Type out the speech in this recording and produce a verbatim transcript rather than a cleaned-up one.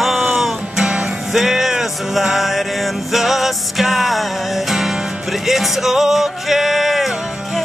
There's a light in the sky, but it's okay.